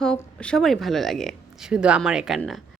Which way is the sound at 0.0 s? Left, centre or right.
Centre.